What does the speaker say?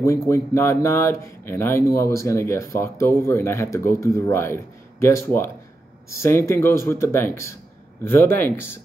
Wink, wink, nod, nod. And I knew I was going to get fucked over and I had to go through the ride. Guess what? Same thing goes with the banks. The banks.